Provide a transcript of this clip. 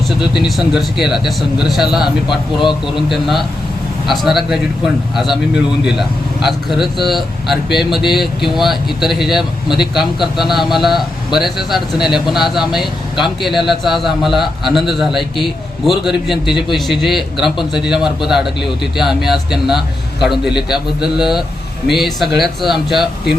जो त्यांनी संघर्ष केला, त्या संघर्षाला आम्ही पाठपुरावा करून त्यांना असणारा ग्रॅज्युएट फंड आज आम्ही मिळवून दिला. आज खरंच RPIमध्ये किंवा इतर ह्याच्यामध्ये काम करताना आम्हाला बऱ्याचशाच अडचणी आल्या, पण आज आम्ही काम केल्यालाच आज आम्हाला आनंद झाला आहे की गोरगरीब जनतेचे पैसे जे ग्रामपंचायतीच्या मार्फत अडकले होते, ते आम्ही आज त्यांना काढून दिले. त्याबद्दल मी सगळ्याच आमच्या टीम.